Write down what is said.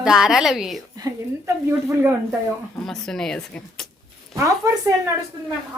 దారాలు అవి. ఎంత బ్యూటిఫుల్ గా ఉంటాయో. మస్తున్నాయి అసలు. ఆఫర్ సేల్ నడుస్తుంది మ్యామ్.